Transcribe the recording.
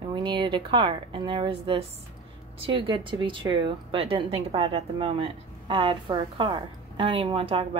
And we needed a car, and there was this too good to be true, but didn't think about it at the moment, ad for a car. I don't even want to talk about